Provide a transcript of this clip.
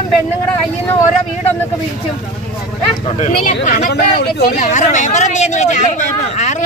പെണ്ണുങ്ങളുടെ കയ്യിൽ നിന്ന് ഓരോ വീടൊന്നൊക്കെ വിളിച്ചും.